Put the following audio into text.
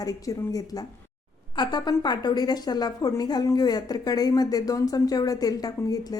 बारीक चिरून घेतला. आता आपण पाटवडी रश्श्याला फोडणी घालून घेऊया. तर कढईमध्ये 2 चमचे एवढं तेल टाकून घेतलं.